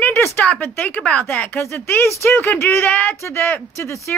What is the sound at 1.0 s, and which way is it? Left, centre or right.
Speech, left.